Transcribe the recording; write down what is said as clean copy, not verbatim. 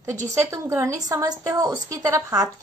तो जिसे तुम घृणित समझते हो उसकी तरफ हाथ।